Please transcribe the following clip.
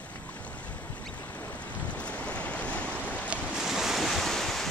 (no speech)